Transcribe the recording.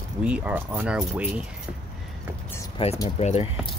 We are on our way to surprise my brother.